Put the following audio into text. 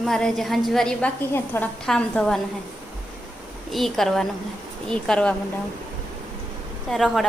મારે જે હંજવારી બાકી છે, થોડાક ઠામ ધોવાના હે, ઈ કરવાનું હે, ઈ કરવા માંડાવું. રહોડા.